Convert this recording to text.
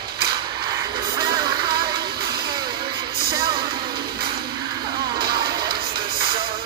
If anybody here can tell me, oh, why has the sun